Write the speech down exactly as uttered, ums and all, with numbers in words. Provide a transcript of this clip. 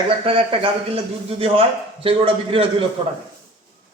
এক লাখ টাকা একটা গাভী কিনলে দুধ যদি হয়, সেই গরুটা বিক্রি হয় দুই লক্ষ টাকা।